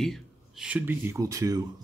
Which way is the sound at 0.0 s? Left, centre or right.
Centre.